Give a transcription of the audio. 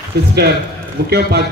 Sister ಮುಖ್ಯೋಪಾಧ್ಯಾಯ.